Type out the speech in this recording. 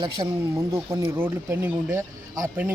Election ముందు కొన్ని రోడ్లు పెండింగ్ ఉండే, ఆ పెండింగ్.